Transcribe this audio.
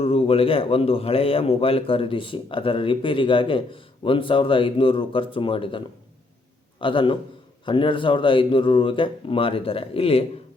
ರುಗಳಿಗೆ ಒಂದು ಹಳೆಯ ಮೊಬೈಲ್ ಖರೀದಿಸಿ ಅದರ ರಿಪೇರಿಗಾಗಿ 1500 ರು ಖರ್ಚು ಮಾಡಿದನು. ಅದನ್ನು 12,500 ರುಗೆ ಮಾರಿದರೆ ಇಲ್ಲಿ.